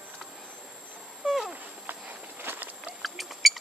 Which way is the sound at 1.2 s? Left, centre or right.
Centre.